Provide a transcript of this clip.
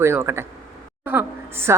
പോയി നോക്കട്ടെ.